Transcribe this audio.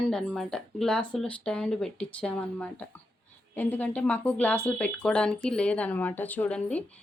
అనమాట. గ్లాసులు స్టాండ్ పెట్టించామన్నమాట. ఎందుకంటే మాకు గ్లాసులు పెట్టుకోవడానికి లేదనమాట. చూడండి.